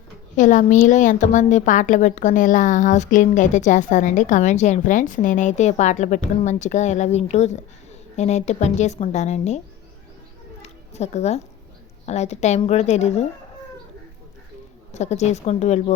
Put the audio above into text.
ఇలా మీలో ఎంతమంది పాటలు పెట్టుకొని ఇలా హౌస్ క్లీనింగ్ అయితే చేస్తారండి, కమెంట్ చేయండి ఫ్రెండ్స్. నేనైతే పాటలు పెట్టుకుని మంచిగా ఇలా వింటూ నేనైతే పని చేసుకుంటానండి చక్కగా. అలా అయితే టైం కూడా తెలీదు, చక్కగా చేసుకుంటూ వెళ్ళిపో.